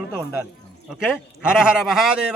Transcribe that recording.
ఉండాలి. ఓకే, హర హర మహాదేవ.